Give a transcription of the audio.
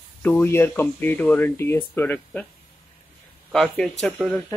2 year complete warranty है इस product पर। काफ़ी अच्छा प्रोडक्ट है।